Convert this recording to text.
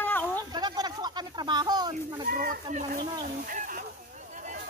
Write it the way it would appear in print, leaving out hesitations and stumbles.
Nga, oh. Dagan ko nagsuka kami trabaho, nagruot kami lang yun.